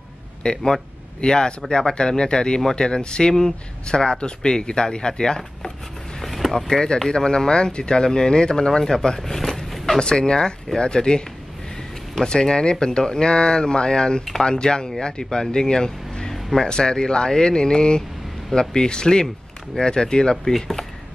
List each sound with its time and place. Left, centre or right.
0.4 s speech: left
6.2 s vehicle: centre
6.7 s speech: centre
7.1 s speech: left
9.3 s vehicle: centre
9.9 s speech: left
12.3 s speech: left
20.5 s speech: centre